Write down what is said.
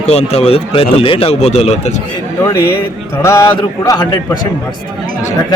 ಅಂತ ಪ್ರಯತ್ನ ಲೇಟ್ ಆಗ್ಬೋದು ಅಲ್ವಾ ಅಂತ. ನೋಡಿ, ತಡ ಆದರೂ ಕೂಡ 100% ಮಾಡಿಸ್ತೀವಿ. ಯಾಕಂದ್ರೆ.